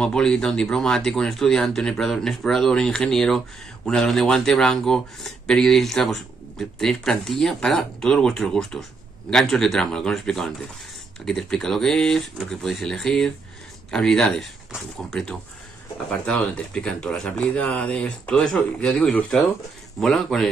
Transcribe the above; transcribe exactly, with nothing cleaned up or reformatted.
Cosmopolita, un diplomático, un estudiante, un explorador, un explorador, un ingeniero, un ladrón de guante blanco, periodista. Pues tenéis plantilla para todos vuestros gustos. Ganchos de trama, lo que os he explicado antes. Aquí te explica lo que es, lo que podéis elegir. Habilidades, pues un completo apartado donde te explican todas las habilidades, todo eso, ya digo, ilustrado, mola con el